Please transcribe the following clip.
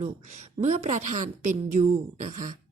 ลูก เมื่อประธานเป็น you นะคะ